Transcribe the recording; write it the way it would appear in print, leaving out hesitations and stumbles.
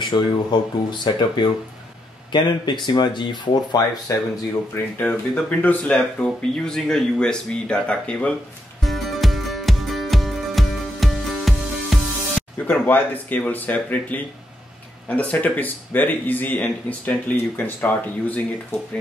Show you how to set up your Canon Pixma G4570 printer with a Windows laptop using a USB data cable. You can buy this cable separately, and the setup is very easy and instantly you can start using it for